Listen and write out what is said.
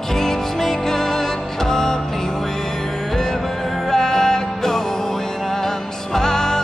Keeps me good company wherever I go, and I'm smiling.